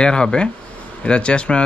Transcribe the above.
হবে। এটা চশমা।